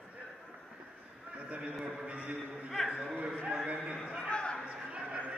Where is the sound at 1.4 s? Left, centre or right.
Right.